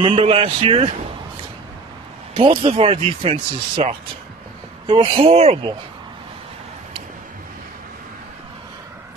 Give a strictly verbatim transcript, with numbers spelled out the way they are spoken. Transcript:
Remember last year? Both of our defenses sucked. They were horrible.